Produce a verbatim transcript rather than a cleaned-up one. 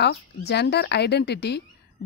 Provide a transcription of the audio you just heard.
Of gender identity.